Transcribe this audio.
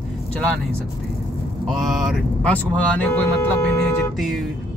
चला नहीं सकते। और बस को भगाने का कोई मतलब भी नहीं है, जितनी।